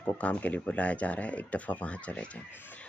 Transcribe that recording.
को काम के लिए बुलाया जा रहा है, एक दफ़ा वहाँ चले जाएँ।